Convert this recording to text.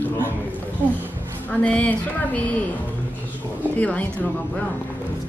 안에 수납이 되게 많이 들어가고요.